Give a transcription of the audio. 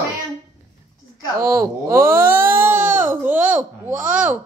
Man, just go. Oh, oh, whoa, whoa.